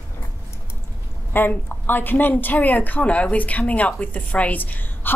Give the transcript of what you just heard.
I commend Terry O'Connor with coming up with the phrase